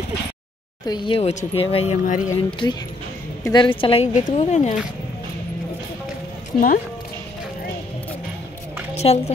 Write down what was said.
तो ये हो चुकी है भाई हमारी एंट्री। इधर चलाई बितू ना ना चल तो।